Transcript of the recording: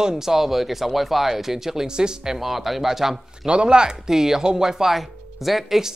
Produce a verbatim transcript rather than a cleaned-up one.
Hơn so với cái sóng Wi-Fi ở trên chiếc Linksys em rờ tám ba trăm. Nói tóm lại thì Home Wi-Fi zét ích.